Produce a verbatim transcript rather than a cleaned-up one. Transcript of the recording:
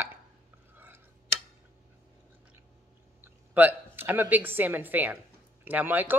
But I'm a big salmon fan. Now, Michael?